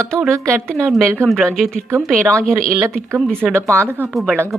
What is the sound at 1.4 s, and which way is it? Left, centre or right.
Speech, centre.